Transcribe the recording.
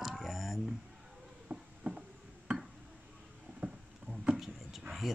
Ayan. Oh, medyo mahirap.